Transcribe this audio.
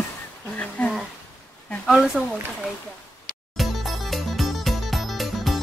Aolo so mo kira ika.